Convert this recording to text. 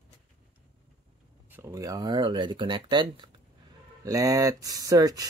So we are already connected. Let's search.